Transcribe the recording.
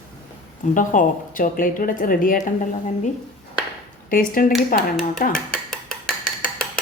നമ്മുടെ hot chocolate ഇവിടെ ready ആയിട്ടുണ്ടല്ലോ Tanvi. Taste ഉണ്ടെങ്കിൽ പറയണം കേട്ടോ.